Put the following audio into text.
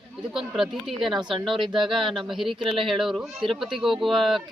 ಇದಕ್ಕೊಂದು ಪ್ರತೀತಿ ಇದೆ. ನಾವು ಸಣ್ಣವರಿದ್ದಾಗ ನಮ್ಮ ಹಿರೀಕರೆಲ್ಲ ಹೇಳೋರು, ತಿರುಪತಿಗೆ ಹೋಗುವ.